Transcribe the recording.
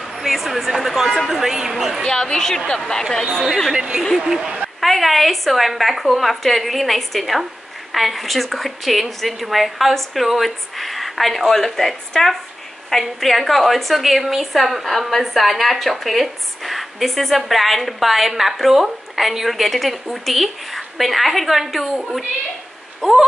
Place to visit, and the concept is very unique. Yeah, we should come back. Definitely. Hi guys, so I'm back home after a really nice dinner and I've just got changed into my house clothes and all of that stuff. And Priyanka also gave me some Mazana chocolates. This is a brand by Mapro and you'll get it in Ooty. When I had gone to Ooty...